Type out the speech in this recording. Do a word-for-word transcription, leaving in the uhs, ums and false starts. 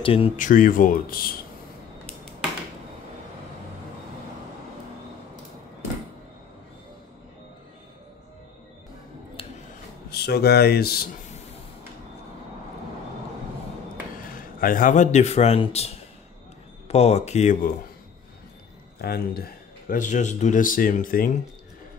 In three volts. So guys, I have a different power cable, and let's just do the same thing.